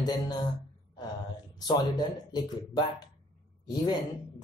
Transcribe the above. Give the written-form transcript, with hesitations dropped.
Then solid and liquid. But even